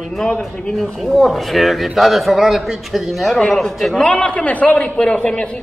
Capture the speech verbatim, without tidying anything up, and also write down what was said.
Y no recibí ni un cinco. Oh, pues si te ha de sobrar el pinche dinero, ¿no? Pinche no, no es que me sobre, pero se me